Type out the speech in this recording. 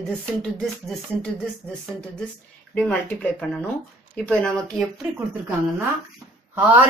This into this, this into this, this into this, இப்படி multiply பண்ணணும். இப்போ நமக்கு எப்படி கொடுத்துருக்காங்கன்னா, ஆர்.